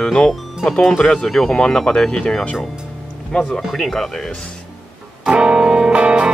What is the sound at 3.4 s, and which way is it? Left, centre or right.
Speech, centre.